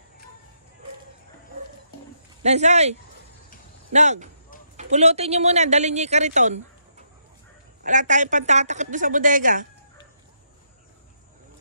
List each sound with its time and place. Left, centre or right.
2.4 s speech: centre
7.8 s speech: right